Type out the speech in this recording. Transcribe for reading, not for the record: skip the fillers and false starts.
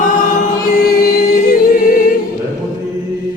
Амінь. Премудрість.